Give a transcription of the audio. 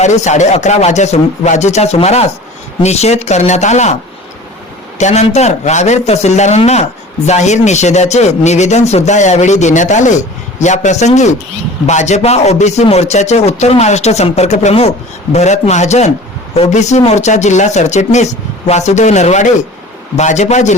11:30 वाजेच्या सुमारास निषेध करण्यात आला. त्यानंतर रावेर तहसीलदारांना जाहीर निषेधाचे निवेदन सुद्धा यावेळी देण्यात आले. या प्रसंगी भाजपा ओबीसी मोर्चाचे उत्तर महाराष्ट्र संपर्क प्रमुख भरत महाजन, ओबीसी मोर्चा जिल्हा सरचिटणीस वासुदेव नरवाडे, भाजपा जिल्हा.